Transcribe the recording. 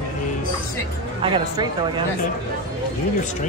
Ace. I got a straight though again. Okay. You and your straight.